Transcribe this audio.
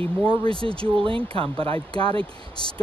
More residual income, but I've got to start.